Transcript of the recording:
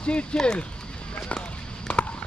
2-2.